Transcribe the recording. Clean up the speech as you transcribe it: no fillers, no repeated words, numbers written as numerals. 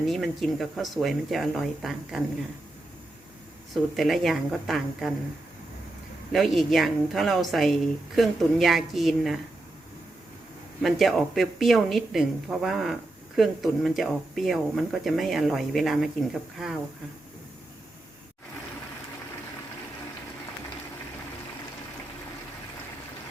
นี้มันกินกับข้าวสวยมันจะอร่อยต่างกันค่ะ สูตรแต่ละอย่างก็ต่างกัน แล้วอีกอย่างถ้าเราใส่เครื่องตุ๋นยาจีนนะ มันจะออกเปรี้ยวๆนิดหนึ่งเพราะว่าเครื่องตุ๋นมันจะออกเปรี้ยว มันก็จะไม่อร่อยเวลามากินกับข้าวค่ะ